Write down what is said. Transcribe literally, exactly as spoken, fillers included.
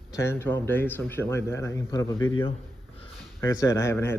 ten, twelve days, some shit like that. I ain't put up a video. Like I said, I haven't had